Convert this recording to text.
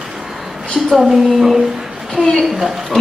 시점이 K, 그러니까.